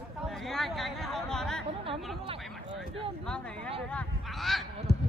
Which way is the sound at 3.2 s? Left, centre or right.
Centre.